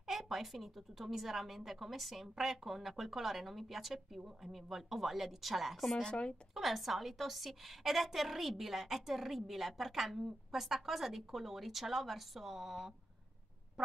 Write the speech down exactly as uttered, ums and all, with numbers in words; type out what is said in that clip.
E poi è finito tutto miseramente come sempre, con quel colore non mi piace più e mi vog- ho voglia di celeste. Come al solito. Come al solito, sì. Ed è terribile, è terribile, perché m- questa cosa dei colori ce l'ho verso.